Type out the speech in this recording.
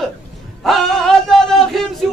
هذا لا خمس.